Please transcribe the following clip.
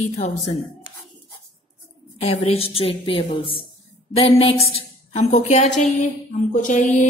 Thousand average trade payables. Then next हमको क्या चाहिए? हमको चाहिए।